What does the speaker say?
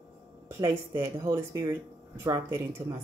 placed that. The Holy Spirit dropped that into my